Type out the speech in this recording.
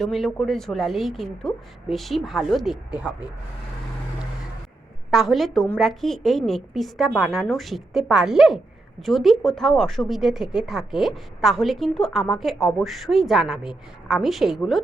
এলোমেলো করে ঝোলালেই কিন্তু বেশি ভালো দেখতে হবে। তাহলে তোমরা কি এই নেকপিসটা বানানো শিখতে পারলে? যদি কোথাও অসুবিধে থেকে থাকে তাহলে কিন্তু আমাকে অবশ্যই জানাবে, আমি সেইগুলো।